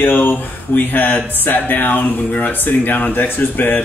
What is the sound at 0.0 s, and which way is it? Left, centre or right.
A man's voice, left.